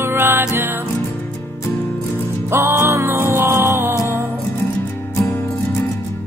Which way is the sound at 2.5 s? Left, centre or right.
Right.